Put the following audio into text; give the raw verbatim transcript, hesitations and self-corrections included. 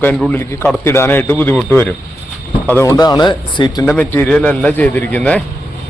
അതിന്റെ ഉള്ളിലേക്ക് കടത്തിടാനായിട്ട് ബുദ്ധിമുട്ട് വരും. അതുകൊണ്ടാണ് സീറ്റിന്റെ മെറ്റീരിയൽ അല്ല ചെയ്തിരിക്കുന്നത്.